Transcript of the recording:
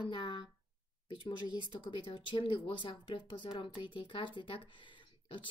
Być może jest to kobieta o ciemnych włosach, wbrew pozorom tutaj tej karty, tak? O